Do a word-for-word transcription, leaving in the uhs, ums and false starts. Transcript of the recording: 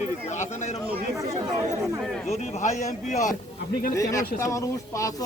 আছে না এরকম নজির? যদি ভাই এমপি হয়, আপনি এখানে কেন একটা মানুষ পাঁচ।